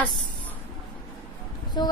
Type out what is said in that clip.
So.